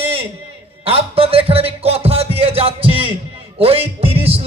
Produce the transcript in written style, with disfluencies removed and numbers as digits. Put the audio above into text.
আপনাদের এখানে আমি কথা দিয়ে যাচ্ছি, ওই 30।